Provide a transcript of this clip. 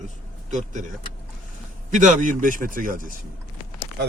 Dörtlere yak. Bir daha bir 25 metre geleceğiz şimdi. Hadi.